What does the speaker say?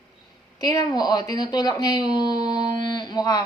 Tingnan mo, oh, tinutulak niya yung mukha.